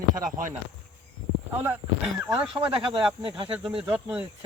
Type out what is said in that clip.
ছাড়া হয় না। তাহলে অনেক সময় দেখা যায় আপনি ঘাসের জমি যত্ন নিচ্ছেন।